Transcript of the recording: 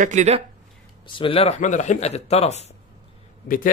بالشكل ده. بسم الله الرحمن الرحيم. ادي الطرف بتاع.